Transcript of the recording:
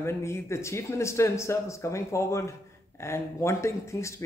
When the Chief Minister himself is coming forward and wanting things to be